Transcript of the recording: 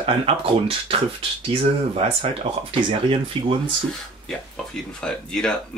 Ein Abgrund, trifft diese Weisheit auch auf die Serienfiguren zu? Ja, auf jeden Fall. Jeder